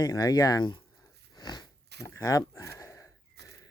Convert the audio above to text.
หลายอย่าง นะครับ